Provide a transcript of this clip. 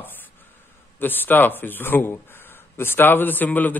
The staff is the staff is a symbol of the